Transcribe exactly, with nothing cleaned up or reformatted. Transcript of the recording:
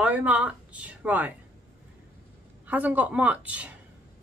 So much. Right. Hasn't got much.